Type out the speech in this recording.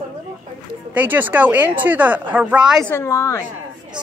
They just go into the horizon line.